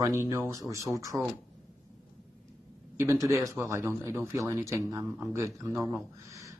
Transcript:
Runny nose or sore throat. Even today as well, I don't feel anything. I'm good. I'm normal.